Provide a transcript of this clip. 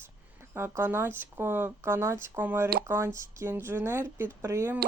Канадсько-американський інженер, підприємець.